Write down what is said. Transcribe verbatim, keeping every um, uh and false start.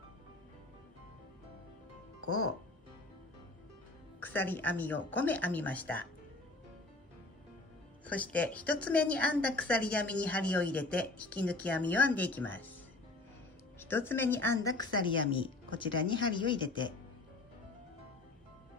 ご、鎖編みをごめ編みました。そしてひとつめに編んだ鎖編みに針を入れて引き抜き編みを編んでいきます。ひとつめに編んだ鎖編み、こちらに針を入れて。